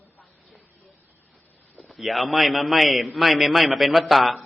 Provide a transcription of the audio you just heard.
อย่าเอาไม่มาไม่ไม่ไม่ไม่มาเป็นวัฏฏะ